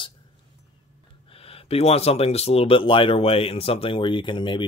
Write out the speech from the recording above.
But you want something just a little bit lighter weight and something where you can maybe